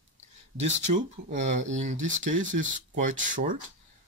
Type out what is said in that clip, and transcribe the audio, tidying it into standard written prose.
This tube, in this case, is quite short.